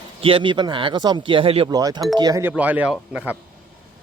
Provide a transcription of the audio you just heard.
เกียร์มีปัญหาก็ซ่อมเกียร์ให้เรียบร้อยทำเกียร์ให้เรียบร้อยแล้วนะครับ